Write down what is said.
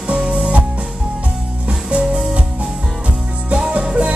Start.